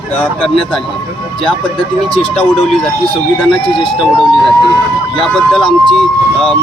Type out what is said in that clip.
करण्यात आली, ज्या पद्धतीने चेष्टा उडवली जाते, संविधानाची चेष्टा उडवली जाते, याबद्दल आमची